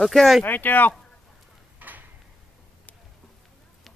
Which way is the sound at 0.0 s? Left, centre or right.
Centre.